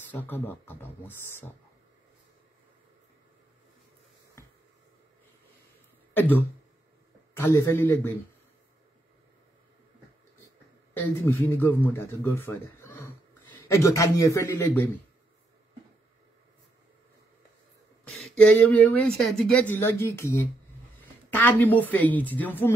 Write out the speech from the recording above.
Sá kàbàkàbà, wọ́n sá. Ẹ jọ, ta lẹ fẹ́ lélẹ́gbẹ̀ẹ́ mi? Ẹni tí mi fi ní godmother àti godfather. Ẹ jọ, ta ni ẹ fẹ́ lélẹ́gbẹ̀ẹ́ mi? Yẹyẹ ṣe ti gẹ́ẹ̀tì lọ́jíìkì yẹn. Ta ni mo fẹ̀yìntì tí ń fún mi?